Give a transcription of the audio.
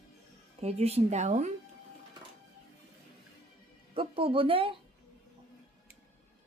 대주신 다음 끝부분을.